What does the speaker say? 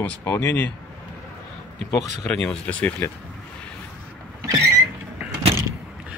Исполнении неплохо сохранилась для своих лет.